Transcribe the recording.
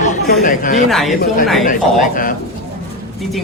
ช่วงไหนครับ ที่ไหนช่วงไหนขอ ครับ จริงๆ